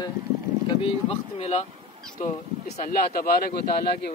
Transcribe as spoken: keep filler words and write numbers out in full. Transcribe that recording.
कभी वक्त मिला तो इस अल्लाह तबारक व तआला के।